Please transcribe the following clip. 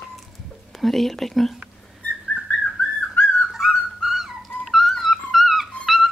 Nej, det hjælper ikke noget.